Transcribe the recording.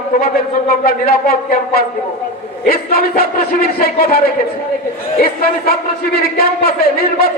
তোমাদের জন্য আমরা নিরাপদ ক্যাম্পাস দিব। ইসলামী ছাত্র শিবির সেই কথা রেখেছে। ইসলামী ছাত্র শিবির ক্যাম্পাসে নির্বাচন।